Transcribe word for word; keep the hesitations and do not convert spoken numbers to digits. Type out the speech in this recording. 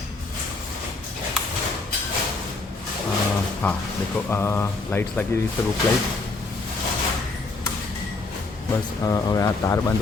હા, દેખો, લાઇટ્સ લાગી રહી છે, રૂફ લાઇટ. બસ, હવે આ તાર બાંધ.